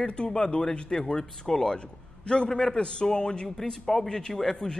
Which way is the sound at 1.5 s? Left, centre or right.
Centre.